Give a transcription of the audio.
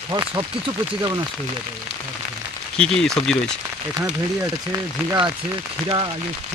ফল সব কিছু পচে যাবে, নষ্ট হয়ে যাবে। কি কি সবজি রয়েছে? এখানে ভেন্ডি আছে, ঝিঙ্গা আছে, ক্ষীরা।